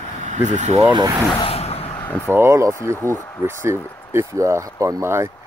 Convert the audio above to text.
This is to all of you. And for all of you who receive it, if you are on my